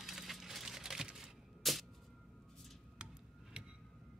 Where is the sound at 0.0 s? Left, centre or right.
Centre.